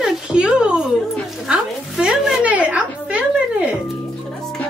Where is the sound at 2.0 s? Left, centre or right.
Centre.